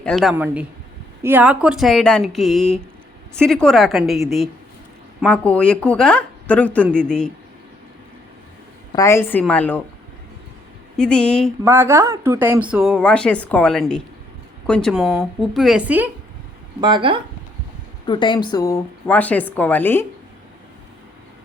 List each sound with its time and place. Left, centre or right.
0.0 s speech: centre
8.9 s a woman's voice: centre
10.9 s speech: centre
11.6 s speech: centre
16.8 s speech: centre
18.0 s a woman's voice: centre